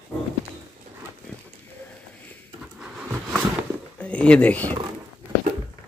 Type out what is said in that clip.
ये देखिए।